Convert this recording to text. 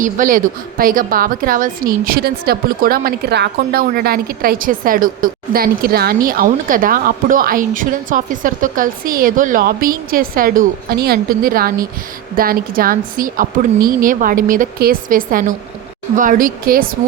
ఇవ్వలేదు. పైగా బావకి రావాల్సిన ఇన్సూరెన్స్ డబ్బులు కూడా మనకి రాకుండా ఉండడానికి ట్రై చేశాడు. దానికి రాణి, అవును కదా, అప్పుడు ఆ ఇన్సూరెన్స్ ఆఫీసర్తో కలిసి ఏదో లాబీయింగ్ చేశాడు అని అంటుంది రాణి. దానికి ఝాన్సీ, అప్పుడు నేనే వాడి మీద కేసు వేశాను. వాడు కేసు.